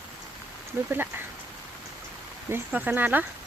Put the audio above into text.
หลุดไปละ นี่ ผ่อขนาดเหรอ